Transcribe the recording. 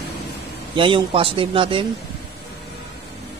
Yan yung positive natin.